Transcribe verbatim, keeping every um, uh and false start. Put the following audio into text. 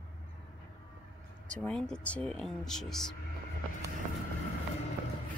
twenty-two inches.